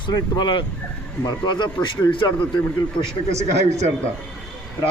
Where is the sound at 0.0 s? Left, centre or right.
Left.